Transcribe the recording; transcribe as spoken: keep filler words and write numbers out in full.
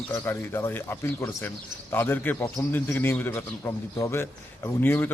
কারী যারা এই আপিল করেছেন, তাদেরকে প্রথম দিন থেকে নিয়মিত বেতনক্রম দিতে হবে এবং নিয়মিত।